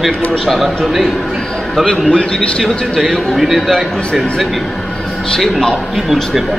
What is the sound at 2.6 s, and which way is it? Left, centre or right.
A man's voice, centre.